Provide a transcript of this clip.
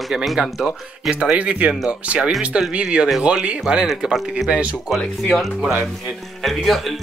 Que me encantó. Y estaréis diciendo, si habéis visto el vídeo de Goli, ¿vale? En el que participé en su colección. Bueno, el vídeo,